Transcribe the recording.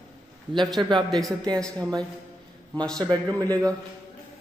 Left side पे आप देख सकते हैं इसका हमें मास्टर बेडरूम मिलेगा।